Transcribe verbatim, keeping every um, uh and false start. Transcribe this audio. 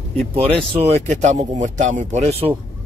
Y por eso es que estamos como estamos, y por eso.